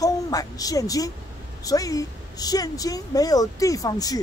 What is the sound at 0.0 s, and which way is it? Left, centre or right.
A woman's voice, centre.